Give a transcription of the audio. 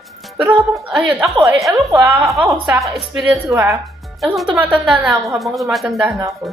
Pero habang, ayun, ako, eh, ewan ko, ako, sa experience ko ha, habang tumatanda na ako.